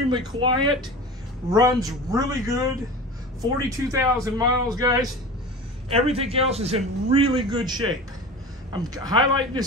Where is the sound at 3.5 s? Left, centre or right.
Centre.